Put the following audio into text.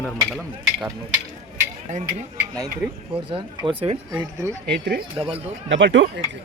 మండలం, కర్నూలు. 93 93 47 47 83 83 22 22. 86.